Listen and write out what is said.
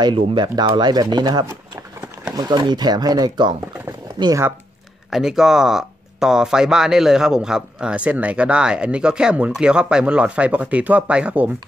หลุมแบบดาวไลท์แบบนี้นะครับ มันก็มีแถมให้ในกล่อง นี่ครับ อันนี้ก็ต่อไฟบ้านได้เลยครับผมครับเส้นไหนก็ได้ อันนี้ก็แค่หมุนเกลียวเข้าไปเหมือนหลอดไฟปกติทั่วไปครับผม